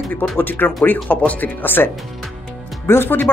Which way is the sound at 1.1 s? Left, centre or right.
Left.